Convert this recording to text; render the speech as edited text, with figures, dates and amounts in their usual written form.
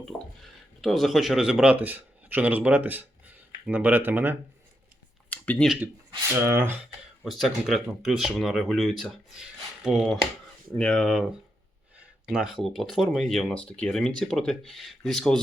Тут. Хто захоче розібратись, якщо не розберетесь, наберете мене. Підніжки, ось ця конкретно, плюс, що вона регулюється по нахилу платформи. Є у нас такі ремінці проти.